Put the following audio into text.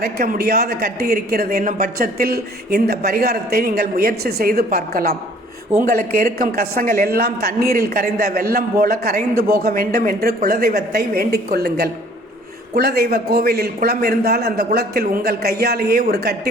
கரைக்க முடியாத கட்டி இருக்கிறது என்னும் பட்சத்தில் இந்த பரிகாரத்தை நீங்கள் முயற்சி செய்து பார்க்கலாம். உங்களுக்கு இருக்கும் கஷ்டங்கள் எல்லாம் தண்ணீரில் கரைந்த வெள்ளம் போல கரைந்து போக வேண்டும் என்று குலதெய்வத்தை வேண்டிக் கொள்ளுங்கள். குலதெய்வ கோவிலில் குளம் இருந்தால் அந்த குளத்தில் உங்கள் கையாலேயே ஒரு கட்டி.